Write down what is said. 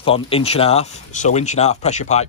On inch and a half, so inch and a half pressure pipe.